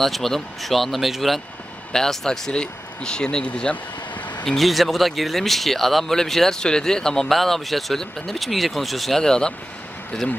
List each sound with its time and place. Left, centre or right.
0.0 s speech: centre
1.9 s speech: centre
4.6 s speech: centre
9.2 s speech: centre